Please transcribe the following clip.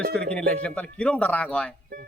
করে কিনে আসলাম, তাহলে কিরমটা রাগ হয়।